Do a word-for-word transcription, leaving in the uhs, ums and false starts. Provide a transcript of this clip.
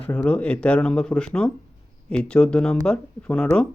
হলো এই তেরো নম্বর প্রশ্ন, এই চোদ্দো নম্বর, পনেরো।